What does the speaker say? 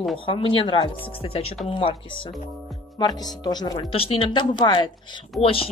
Плохо. Мне нравится. Кстати, а что там у Маркиса? Маркиса тоже нормально. Потому что иногда бывает очень.